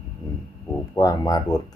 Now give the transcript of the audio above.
ฝูงกวางมาโดด